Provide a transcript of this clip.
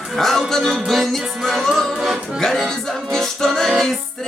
А утонуть бы не смогло. Горели замки, что на Истре.